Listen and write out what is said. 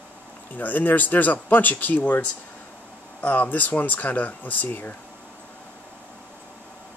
You know, and there's a bunch of keywords. This one's kind of, let's see here.